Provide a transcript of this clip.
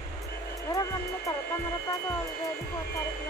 मेरा मन नहीं कर रहा था, मेरे पास ऑलरेडी बहुत सारे।